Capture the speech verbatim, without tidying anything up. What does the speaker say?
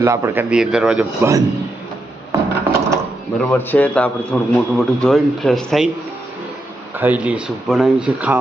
એટલે આપણે કરી દઈએ દરવાજો બંધ, બરોબર છે? તો આપણે થોડુંક મોટું મોટું જોઈને ફ્રેશ થઈ ખાઈ લઈશું. બનાવ્યું છે ખાવા.